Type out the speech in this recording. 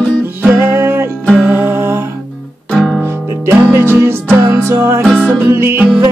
Yeah, yeah. The damage is done, so I guess I believe.